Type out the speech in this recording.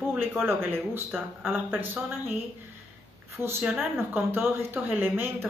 Público, lo que le gusta a las personas y fusionarnos con todos estos elementos.